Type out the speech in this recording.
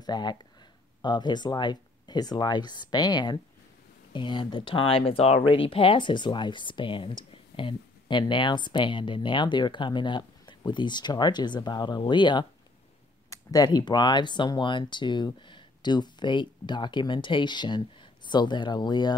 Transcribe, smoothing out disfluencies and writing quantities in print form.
Fact of his lifespan, and the time is already past his lifespan and now spanned, and now they're coming up with these charges about Aaliyah that he bribed someone to do fake documentation so that Aaliyah